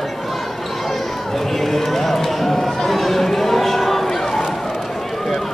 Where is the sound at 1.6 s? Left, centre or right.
Centre.